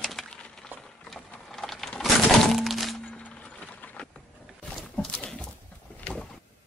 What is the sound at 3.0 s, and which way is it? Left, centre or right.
Music, left.